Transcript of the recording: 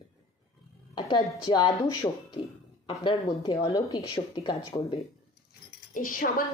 একটা জাদু শক্তি আপনার মধ্যে, অলৌকিক শক্তি কাজ করবে। এই সামান্য।